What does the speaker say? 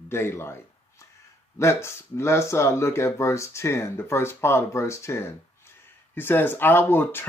Daylight. Let's look at verse 10, the first part of verse 10. He says, I will